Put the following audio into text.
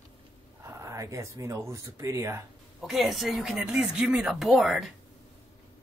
I guess we know who's superior. Okay, I say you can at least give me the board.